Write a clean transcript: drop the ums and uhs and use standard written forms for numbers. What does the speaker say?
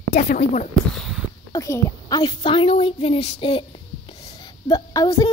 Definitely one of. Okay, I finally finished it, but I was thinking.